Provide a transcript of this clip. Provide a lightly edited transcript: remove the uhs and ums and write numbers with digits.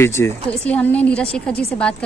जी। तो इसलिए हमने नीरज शेखर जी से बात।